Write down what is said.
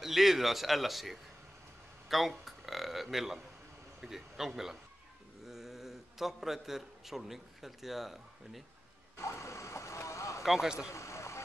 Liðið hans Ella Sig. Gangmyllan. Ekki, gangmyllan. Topprider Sólning held ég að vinni. Ganghestar.